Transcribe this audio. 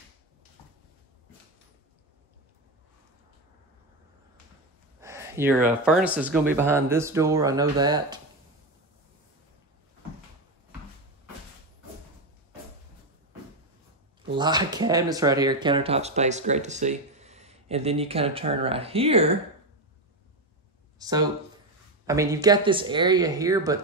Your furnace is going to be behind this door, I know that. A lot of cabinets right here, countertop space, great to see. And then you kind of turn right here. So, I mean, you've got this area here, but